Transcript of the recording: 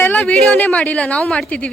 ಎಲ್ಲ ವಿಡಿಯೋನೇ ಮಾಡಿಲ್ಲ, ನಾವು ಮಾಡ್ತಿದೀವಿ.